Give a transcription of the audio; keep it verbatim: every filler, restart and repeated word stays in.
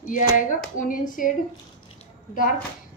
ये आएगा onion shade dark.